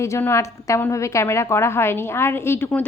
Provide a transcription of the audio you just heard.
এই জন্য আর তেমনভাবে ক্যামেরা করা হয়নি। আর এইটুকুনি।